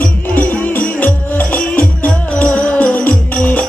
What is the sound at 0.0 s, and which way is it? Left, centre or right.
Music, left.